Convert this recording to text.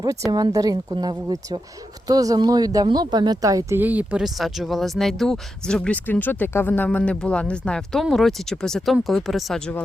Році мандаринку на вулицю. Хто за мною давно, пам'ятаєте, я її пересаджувала. Знайду, зроблю скріншот, яка вона в мене була. Не знаю, в тому році чи позатому, коли пересаджувала.